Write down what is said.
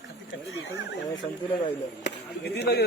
संपूर्ण राहिलं. किती?